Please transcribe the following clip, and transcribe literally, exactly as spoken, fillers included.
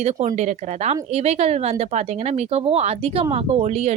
இது கொண்டிருக்கிறதாம். இவைகள் வந்து பார்த்திங்கன்னா மிகவும் அதிகமாக ஒளி.